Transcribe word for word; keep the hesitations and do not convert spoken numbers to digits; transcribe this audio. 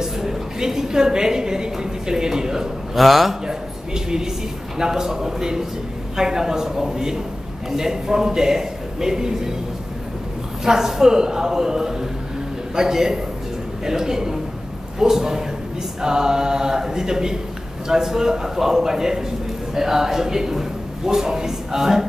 Critical, very very critical area. Ha? Yeah, which we receive numbers of complaints, high numbers of complaints, and then from there maybe we transfer our budget, allocate to post of this uh, little bit, transfer to our budget, uh, allocate to post of this uh,.